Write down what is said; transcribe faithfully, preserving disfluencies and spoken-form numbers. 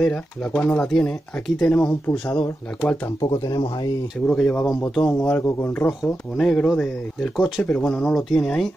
La cual no la tiene. Aquí tenemos un pulsador, la cual tampoco tenemos ahí. Seguro que llevaba un botón o algo con rojo o negro de, del coche, pero bueno, no lo tiene ahí.